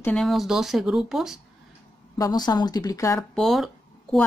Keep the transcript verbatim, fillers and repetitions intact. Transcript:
Tenemos doce grupos. Vamos a multiplicar por cuatro.